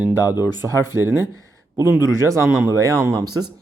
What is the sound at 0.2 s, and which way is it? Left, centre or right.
Speech, left.